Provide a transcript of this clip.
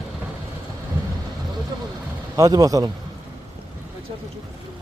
Hadi bakalım. Kaçarsa çok üzülürüm.